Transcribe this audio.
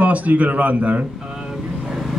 Fast are you going to run, Darren?